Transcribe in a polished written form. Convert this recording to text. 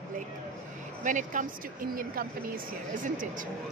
When it comes to Indian companies here, isn't it?